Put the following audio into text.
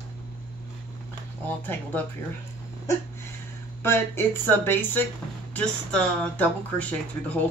All tangled up here. But it's a basic, just double crochet through the whole